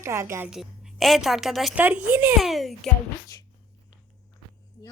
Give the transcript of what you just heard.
Tekrar gelecek. Evet arkadaşlar, yine geldik.